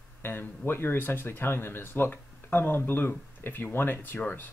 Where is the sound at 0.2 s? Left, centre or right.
Left.